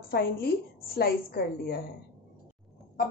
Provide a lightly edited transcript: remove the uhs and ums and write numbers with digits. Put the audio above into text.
Finally slice कर लिया है। अब।